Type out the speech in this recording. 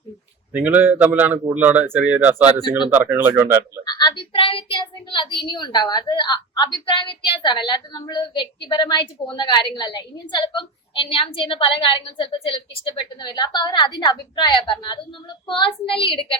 നിങ്ങൾ തമ്മിലാണ് കൂടുതൽ അവിടെ ചെറിയൊരു അസ്വാരസ്യങ്ങളും തർക്കങ്ങളൊക്കെ ഉണ്ടായിട്ടുള്ളത്. അഭിപ്രായ വ്യത്യാസങ്ങൾ അത് ഇനിയും ഉണ്ടാവും. അത് അഭിപ്രായ വ്യത്യാസമാണ്, അല്ലാതെ നമ്മൾ വ്യക്തിപരമായിട്ട് പോകുന്ന കാര്യങ്ങളല്ല. ഇനിയും ചിലപ്പം ഞാൻ ചെയ്യുന്ന പല കാര്യങ്ങളും ചിലപ്പോൾ ചിലർക്ക് ഇഷ്ടപ്പെട്ടെന്ന് വരില്ല. അപ്പൊ അവർ അതിന്റെ അഭിപ്രായം പറഞ്ഞത് അത് നമ്മൾ പേഴ്സണലി എടുക്കണ്ട.